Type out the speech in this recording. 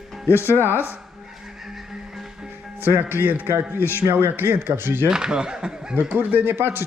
Jeszcze raz. Co jak klientka, jak jest śmiały, jak klientka przyjdzie? No kurde, nie patrzy.